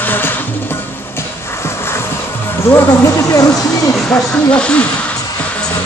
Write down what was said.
Злата, вот у тебя ручник, пошли, пошли.